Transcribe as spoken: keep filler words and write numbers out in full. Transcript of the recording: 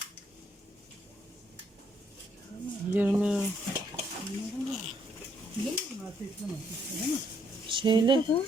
yirmi. Şeyli.